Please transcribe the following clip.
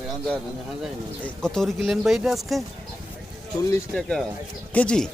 কত করে কিনলেন ভাই এটা আজকে? 40 টাকা কেজি।